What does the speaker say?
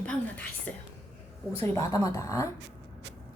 곰팡이가 다 있어요. 모서리 마다마다.